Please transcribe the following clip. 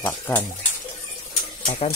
Pakan. Pakan.